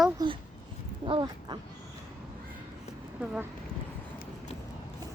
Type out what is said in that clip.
Довго, но легка. Два.